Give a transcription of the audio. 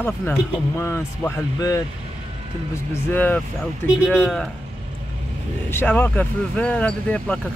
عرفنا حمان صباح البيت تلبس بزاف تعاود تقلع شعب هكا في vert. هذا داير plaque.